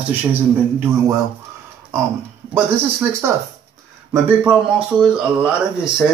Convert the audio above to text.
Aftershave hasn't been doing well. But this is slick stuff. My big problem also is a lot of his scents.